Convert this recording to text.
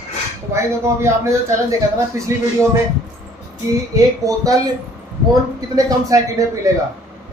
तो भाई देखो, अभी आपने जो चैलेंज देखा था ना पिछली वीडियो में कि एक बोतल कौन कितने कम सेकंड में पी लेगा।